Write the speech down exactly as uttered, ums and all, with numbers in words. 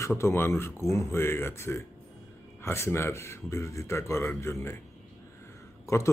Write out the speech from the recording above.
শত মানুষ গুম হয়ে গেছে হাসিনার বিরোধিতা করার জন্যে। কত।